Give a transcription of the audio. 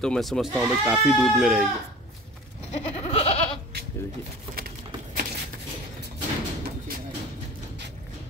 तो मैं समझता हूँ भाई काफ़ी दूध में रहेगी। ये देखिए।